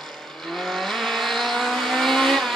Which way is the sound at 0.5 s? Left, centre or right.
Centre.